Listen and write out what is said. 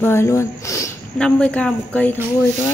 Vời luôn. 50k một cây thôi các bác.